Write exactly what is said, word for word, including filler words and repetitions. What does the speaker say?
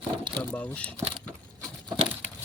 সব বাউস।